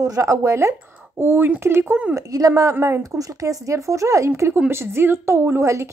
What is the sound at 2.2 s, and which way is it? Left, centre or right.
A woman's voice, right.